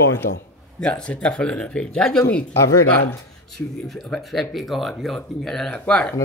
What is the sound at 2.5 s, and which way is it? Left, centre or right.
Speech, left.